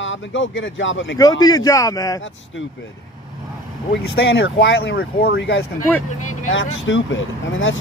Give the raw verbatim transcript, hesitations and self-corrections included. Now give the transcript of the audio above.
Then go get a job at McDonald's. Go do your job, man. That's stupid. We can stand here quietly and record, or you guys can act stupid. I mean, that's.